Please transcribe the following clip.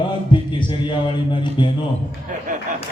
બધી કેસરિયાવાળી મારી બહેનો.